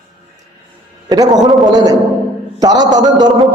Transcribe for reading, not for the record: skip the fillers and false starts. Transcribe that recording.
এটা কখনো বলে নাই। তারা তাদের ধর্ম।